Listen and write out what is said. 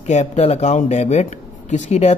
Capital account debit, किसकी death?